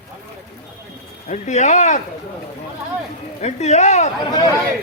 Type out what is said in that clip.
NTR, NTR.